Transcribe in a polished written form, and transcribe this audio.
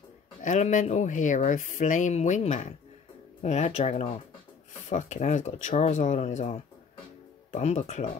Elemental Hero Flame Wingman. Look at that dragon arm. Fucking hell, he's got a Charizard on his arm. Bumbaclot.